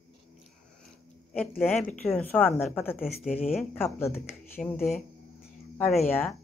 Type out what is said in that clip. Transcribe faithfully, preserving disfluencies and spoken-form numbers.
Etle bütün soğanları, patatesleri kapladık. Şimdi araya.